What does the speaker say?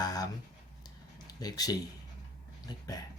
3 เลข 4 เลข 8